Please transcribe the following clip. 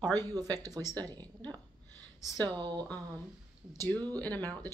Are you effectively studying? No. So do an amount that